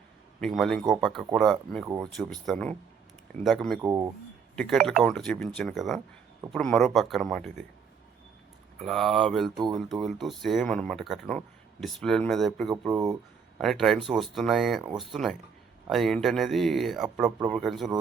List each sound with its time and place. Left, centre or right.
0.3 s speech: centre
3.8 s speech: centre
4.5 s speech: centre
8.8 s speech: centre
12.9 s speech: centre
13.6 s speech: centre